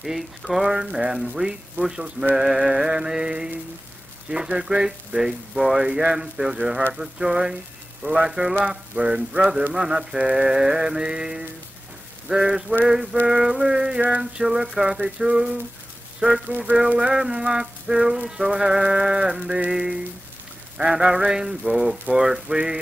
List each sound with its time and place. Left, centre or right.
0.0 s frying: centre
0.7 s music: centre
8.6 s a sound: centre
9.8 s music: centre
16.2 s speech: centre
16.4 s a sound: right
17.0 s music: centre